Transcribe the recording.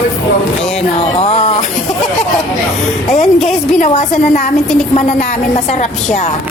Ayan o. Oh. Ayan guys, binawasan na namin, tinikman na namin, masarap siya.